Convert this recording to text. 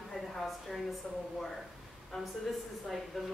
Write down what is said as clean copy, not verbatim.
The house during the Civil War. So this is like the